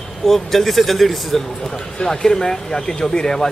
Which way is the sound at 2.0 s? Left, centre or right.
Centre.